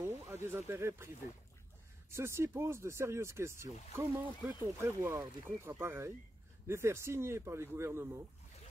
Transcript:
À des intérêts privés. Ceci pose de sérieuses questions. Comment peut-on prévoir des contrats pareils, les faire signer par les gouvernements?